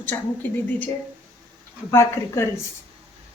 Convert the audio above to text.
ચા મૂકી દીધી છે, ભાખરી કરીશ.